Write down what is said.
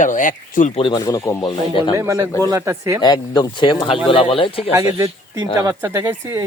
এক চুল পরিমাণ কোনো কম্বল নাই, কম্বল নেই, মানে গলাটা সেম, একদম সেম হাঁসগোলা বলে, ঠিক আছে। আগে যে তিনটা বাচ্চা দেখাইছি।